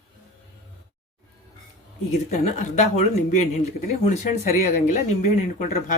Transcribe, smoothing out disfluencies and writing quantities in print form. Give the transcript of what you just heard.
ಈಗ ಇದಕ್ಕೆ ನಾನು ಅರ್ಧ ಹೋಳು ನಿಂಬೆಹಣ್ಣು ಹಿಂಡ್ಲಿಕತ್ತೀನಿ. ಹುಣಸೆಹಣ್ಣು ಸರಿ ಆಗಂಗಿಲ್ಲ, ನಿಂಬೆಹಣ್ಣು ಹಿಂಡ್ಕೊಂಡ್ರೆ ಭಾಳ.